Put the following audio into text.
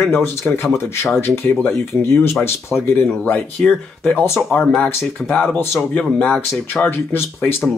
Notice it's going to come with a charging cable that you can use by just plugging it in right here. They also are MagSafe compatible, so if you have a MagSafe charger, you can just place them